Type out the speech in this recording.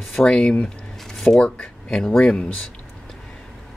Frame, fork, and rims.